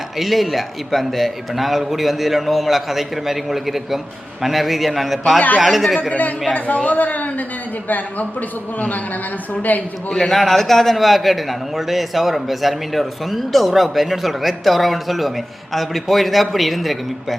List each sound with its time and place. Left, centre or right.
0.2 s a man's voice: centre
6.0 s a woman's voice: left
9.6 s a man's voice: left
10.1 s a man's voice: centre